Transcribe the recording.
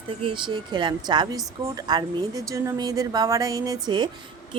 থেকে এসে খেলাম চা বিস্কুট, আর মেয়েদের জন্য মেয়েদের বাবারা এনেছে।